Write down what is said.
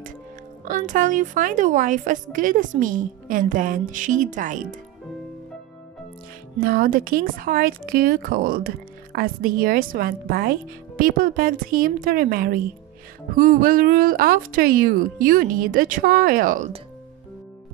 Until you find a wife as good as me. And then she died. Now the king's heart grew cold. As the years went by, people begged him to remarry. Who will rule after you? You need a child.